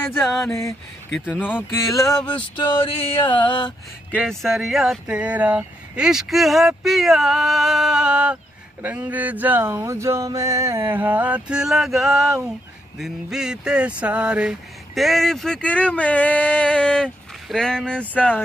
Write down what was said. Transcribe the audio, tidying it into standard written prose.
जाने कितनों की लव स्टोरिया, केसरिया तेरा इश्क है पिया। रंग जाऊं जो मैं हाथ लगाऊं, दिन बीते सारे तेरी फिक्र में, रहन सारे।